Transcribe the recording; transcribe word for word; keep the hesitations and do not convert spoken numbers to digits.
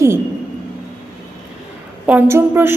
কি? পঞ্চম প্রশ্ন।